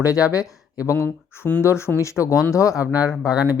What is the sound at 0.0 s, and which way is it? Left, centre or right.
Speech, left.